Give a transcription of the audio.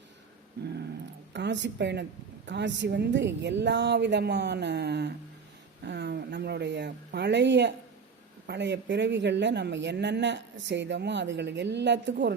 காசி பயணம், காசி வந்து எல்லா விதமான நம்மளுடைய பழைய பழைய பிறவிகளில் நம்ம என்னென்ன செய்தோமோ அதுகளுக்கு எல்லாத்துக்கும் ஒரு.